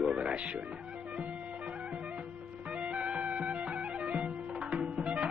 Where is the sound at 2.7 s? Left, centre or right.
Right.